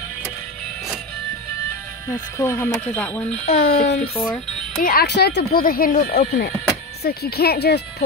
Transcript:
That's cool. How much is that one? 64? You actually have to pull the handle to open it. So you can't just pull.